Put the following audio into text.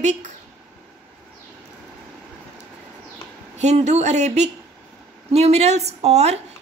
Hindu Arabic numerals और।